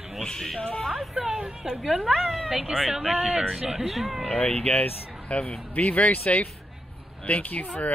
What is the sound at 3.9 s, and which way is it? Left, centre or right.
Speech, centre.